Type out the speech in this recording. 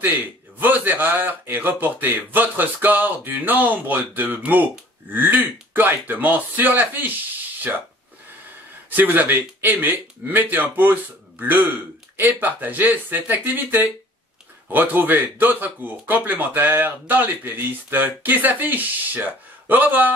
Vos erreurs et reportez votre score du nombre de mots lus correctement sur l'affiche. Si vous avez aimé, mettez un pouce bleu et partagez cette activité. Retrouvez d'autres cours complémentaires dans les playlists qui s'affichent. Au revoir.